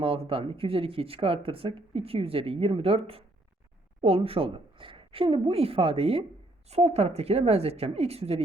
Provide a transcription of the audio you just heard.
26'dan 2 üzeri 2'yi çıkartırsak 2 üzeri 24 olmuş oldu. Şimdi bu ifadeyi sol taraftakine benzeteceğim. X üzeri